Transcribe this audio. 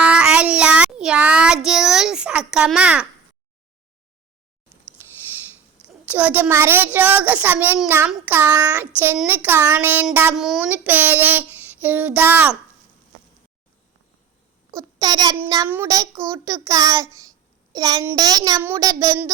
ലാ യുആദിലുൽ സഖമ. ചോദ്യം 6. രോഗസമയം നാം ചെന്ന് കാണേണ്ട മൂന്ന് പേരെ എഴുതാം. ഉത്തരം: നമ്മുടെ കൂട്ടുകാർ. 2, നമ്മുടെ ബന്ധു.